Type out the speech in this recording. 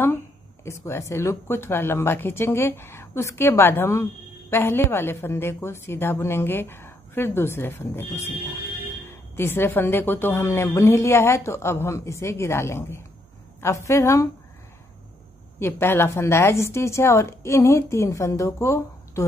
हम इसको ऐसे लूप को थोड़ा लंबा खींचेंगे। उसके बाद हम पहले वाले फंदे को सीधा बुनेंगे, फिर दूसरे फंदे को सीधा, तीसरे फंदे को तो हमने बुन ही लिया है, तो अब हम इसे गिरा लेंगे। अब फिर हम ये पहला फंदा है स्टिच है और इन्हीं तीन फंदों को।